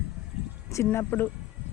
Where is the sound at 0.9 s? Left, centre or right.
Left.